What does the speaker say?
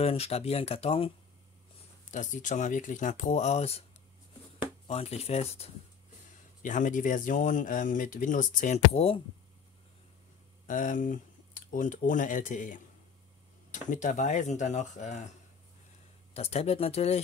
Stabilen Karton. Das sieht schon mal wirklich nach Pro aus. Ordentlich fest. Wir haben hier die Version mit Windows 10 Pro und ohne LTE. Mit dabei sind dann noch das Tablet natürlich.